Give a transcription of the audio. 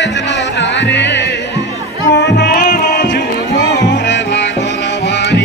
রে। মদন ঝুমর লাগল।